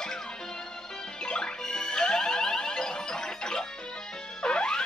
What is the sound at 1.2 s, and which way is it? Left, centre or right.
Music, left.